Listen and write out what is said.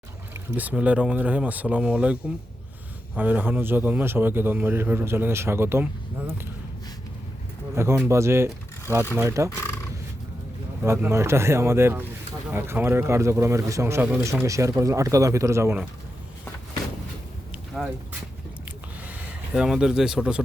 বিসমিল্লাহির রহমানির রহিম। আসসালামু আলাইকুম। আমি রাহানুজ্জামান তন্ময়, সবাইকে তন্ময় ইউটিউব চ্যানেলে স্বাগতম। এখন বাজে রাত 9টা। রাত 9টায় আমাদের খামারের কার্যক্রমের কিছু অংশ আপনাদের সঙ্গে শেয়ার করার জন্য আটকা ভিতরে যাব না। আমাদের যে ছোটো ছোটো।